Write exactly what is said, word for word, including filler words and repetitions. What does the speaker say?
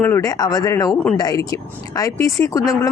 അവതരണവും ഉണ്ടായിരിക്കും. I P C Kunnamkulam.